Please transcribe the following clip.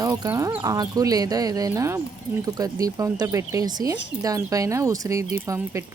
ఒక ఆకు లేదా ఏదైనా ఇంకొక దీపంతో పెట్టేసి దానిపైన ఉసిరి దీపం.